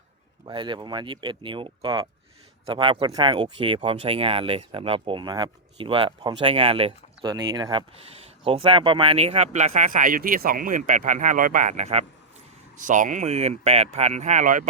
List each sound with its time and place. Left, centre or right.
0.4 s speech: centre